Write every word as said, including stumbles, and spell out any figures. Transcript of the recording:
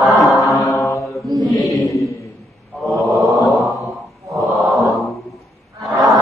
弥。